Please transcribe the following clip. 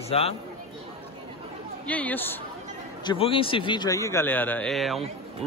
E é isso. Divulguem esse vídeo aí, galera. É um